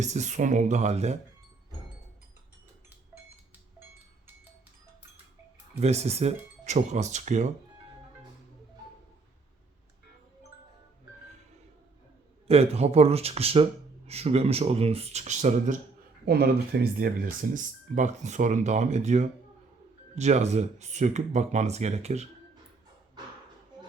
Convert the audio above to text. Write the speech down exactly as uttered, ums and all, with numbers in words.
Son olduğu halde ve sesi çok az çıkıyor. Evet, hoparlör çıkışı şu görmüş olduğunuz çıkışlarıdır. Onları da temizleyebilirsiniz. Baktın sorun devam ediyor. Cihazı söküp bakmanız gerekir.